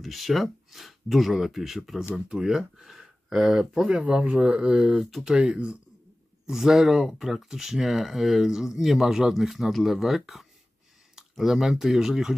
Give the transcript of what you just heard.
Oczywiście dużo lepiej się prezentuje. Powiem Wam, że tutaj zero, praktycznie nie ma żadnych nadlewek. Elementy, jeżeli chodzi